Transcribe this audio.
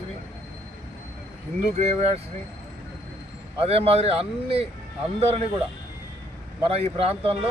హిందూ గ్రేవ్యార్డ్స్ని, అదే మాదిరి అందరినీ కూడా మన ఈ ప్రాంతంలో.